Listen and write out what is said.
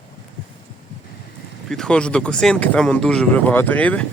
Підходжу до косинки, там он дуже вже багато риби.